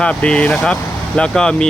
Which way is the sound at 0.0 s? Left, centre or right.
Centre.